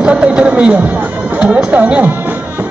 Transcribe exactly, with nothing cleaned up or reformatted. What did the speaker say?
Santa Jeremia. Tuesta ngeo.